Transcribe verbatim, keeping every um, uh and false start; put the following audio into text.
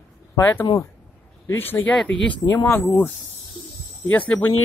Поэтому лично я это есть не могу. Если бы не